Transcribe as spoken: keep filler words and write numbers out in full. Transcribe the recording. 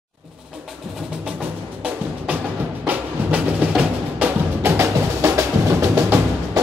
(no speech)